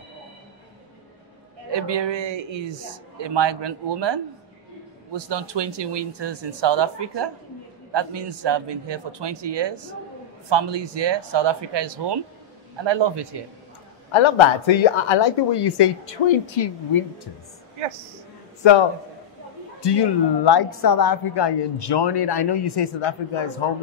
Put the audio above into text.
Ebiere is a migrant woman who's done 20 winters in South Africa. That means I've been here for 20 years. Family's here, South Africa is home, and I love it here. I love that. So I like the way you say 20 winters. Yes. So do you like South Africa? Are you enjoying it? I know you say South Africa is home.